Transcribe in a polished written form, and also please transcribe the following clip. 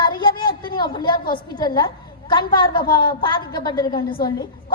அறியவே எத்தனையோ பிள்ளைகளுக்கு ஹாஸ்பிட்டல்ல கண் பார்வை பாதிக்கப்பட்டிருக்குன்னு சொல்லி.